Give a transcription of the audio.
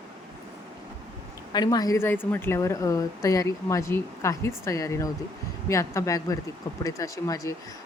आणि माहेरी जायचं म्हटल्यावर तयारी माझी काहीच तयारी नव्हती. मी आत्ता बॅग भरती, कपडेच असे माझे.